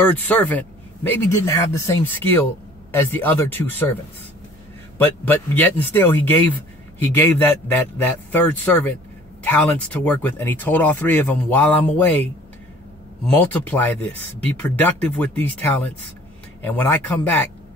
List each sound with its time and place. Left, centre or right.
0.0 s speech: centre
13.4 s speech: centre